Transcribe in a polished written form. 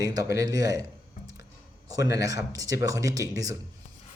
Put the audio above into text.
เองต่อไปเรื่อยๆ คุณนั่นแหละครับที่จะเป็นคนที่เก่งที่สุด